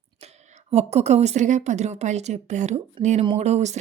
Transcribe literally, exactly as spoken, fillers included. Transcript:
ఒక్కొక్క ఉసిరికాయ పది రూపాయలు చెప్పారు. నేను మూడో ఉసిరి.